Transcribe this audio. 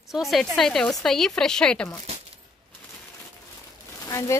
So sets అయితే వస్తాయి, fresh item. And.